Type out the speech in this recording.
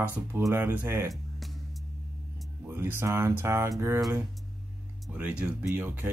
To pull out his hat. Will he sign Todd Gurley? Will they just be okay?